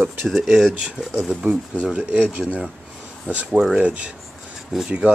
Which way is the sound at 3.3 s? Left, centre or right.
Right.